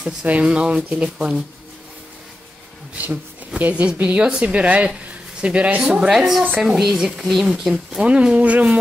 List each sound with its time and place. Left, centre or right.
0.0 s speech: right
3.0 s speech: right
5.8 s speech: centre
8.0 s speech: right
8.5 s a sound: right